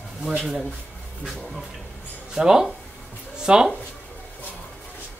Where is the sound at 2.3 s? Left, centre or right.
Centre.